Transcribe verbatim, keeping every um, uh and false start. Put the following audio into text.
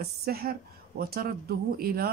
السحر وترده إلى.